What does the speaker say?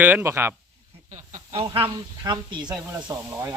กินบ่ครับ เอาห้ำตีใส่มื้อละ 200